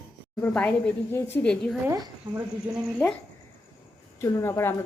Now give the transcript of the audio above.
তারপর বাইরে বেরিয়ে গিয়েছি রেডি হয়ে আমরা দুজনে মিলে। চলুন আবার আমরা।